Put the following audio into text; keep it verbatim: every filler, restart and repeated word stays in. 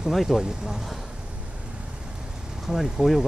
くないとはいえな、かなり紅葉が。